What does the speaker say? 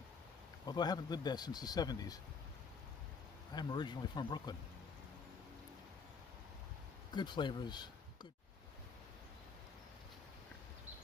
Although I haven't lived there since the 70s. I am originally from Brooklyn. Good flavors, good.